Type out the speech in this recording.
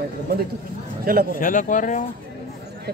ಬಂದಿತ್ತು. ಶಲಕ್. ಶಲಕ್.